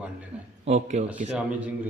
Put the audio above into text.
वाढलेला आहे. Okay okay असे अमेझिंग.